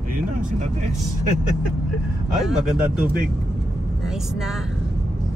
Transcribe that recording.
Ayun na, sila Tess. Ay, magandang tubig. Nice na.